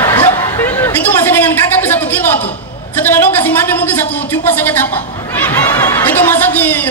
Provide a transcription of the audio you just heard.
Ya, itu masih dengan kakak tuh 1 kilo tuh. Setelah dong kasih mandi mungkin satu cupa saja kapa. Itu masak di.